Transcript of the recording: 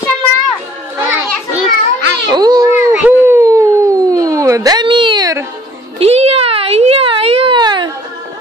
Уху! Дамир! Я.